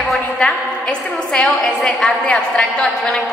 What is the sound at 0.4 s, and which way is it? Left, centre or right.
A man's voice, centre.